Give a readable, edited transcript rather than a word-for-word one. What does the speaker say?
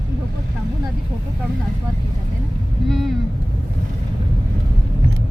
लोक थांबून आधी फोटो काढून आस्वाद घेतात आहे ना. हम्म.